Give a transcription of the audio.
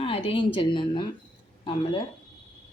അര ഇഞ്ചിൽ നിന്നും നമ്മൾ